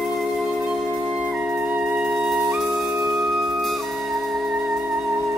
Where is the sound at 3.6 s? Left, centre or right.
Centre.